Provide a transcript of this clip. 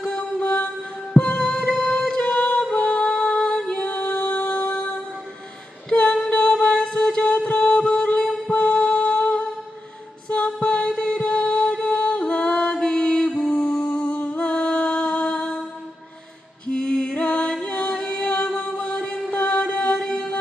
Kembang pada zamannya, dan damai sejahtera berlimpah sampai tidak ada lagi bulan. Kiranya Ia memerintah dari.